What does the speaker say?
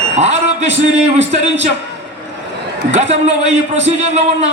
ఆరోగ్యశ్రీని విస్తరించాం. గతంలో 1000 ప్రొసీజర్లు ఉన్న